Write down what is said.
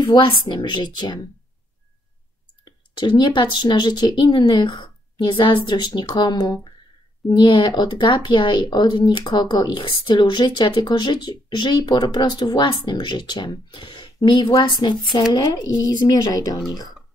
Własnym życiem. Czyli nie patrz na życie innych, nie zazdrość nikomu, nie odgapiaj od nikogo ich stylu życia, tylko żyj po prostu własnym życiem. Miej własne cele i zmierzaj do nich.